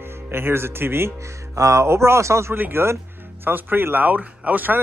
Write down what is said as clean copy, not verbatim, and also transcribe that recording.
And here's the TV. Overall, it sounds really good. Sounds pretty loud. I was trying to